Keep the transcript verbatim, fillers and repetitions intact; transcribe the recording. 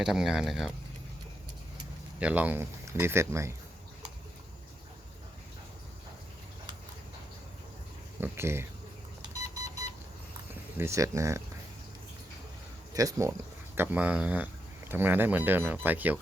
ไม่ทำงานนะครับ เดี๋ยวลองรีเซ็ตใหม่ โอเค รีเซ็ตนะฮะ test mode กลับมาฮะทำงานได้เหมือนเดิมนะ ไฟเขียว